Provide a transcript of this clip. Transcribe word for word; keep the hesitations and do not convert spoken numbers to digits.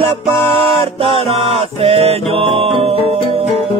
Apartará, Señor.